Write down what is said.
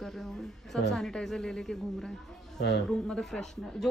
कर रहे होंगे सब, सैनिटाइजर ले लेके घूम रहे हैं। रूम मतलब फ्रेशनर जो।